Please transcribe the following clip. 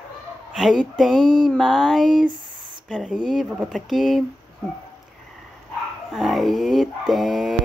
Aí tem mais... Peraí, vou botar aqui. Aí tem...